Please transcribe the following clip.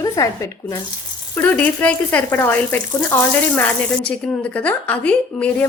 Side పెట్టుకున్నాను. ఇప్పుడు deep ఫ్రైకి సరిపడా ఆయిల్ పెట్టుకుని, already marinate chicken ఉంది కదా, అది మీడియం.